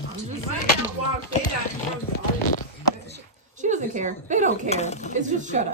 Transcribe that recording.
You might not want to say that in front of the audience. She doesn't care. They don't care. It's just shut up.